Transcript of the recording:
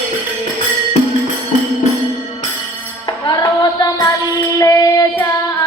Parvatha Mallesha.